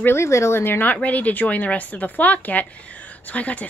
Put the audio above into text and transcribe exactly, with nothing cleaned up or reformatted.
Really little and they're not ready to join the rest of the flock yet. So I got to